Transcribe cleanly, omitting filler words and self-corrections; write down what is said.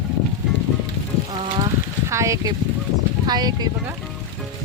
हा एक आहे, हा एक आहे बघा.